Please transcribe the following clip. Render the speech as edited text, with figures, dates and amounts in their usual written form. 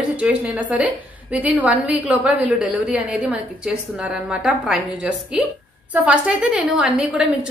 Situation అయినా సరే with in 1 week లోపల వీళ్ళు డెలివరీ అనేది మనకి ఇచ్చేస్తున్నారు అనమాట ప్రైమ్ యూజర్స్ కి. సో ఫస్ట్ అయితే నేను అన్ని కూడా మీకు